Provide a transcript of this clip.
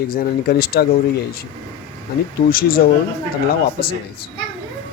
एक जणांनी कनिष्ठा गौरी घ्यायची आणि तुळशीजवळून त्यांना वापस आणायचं.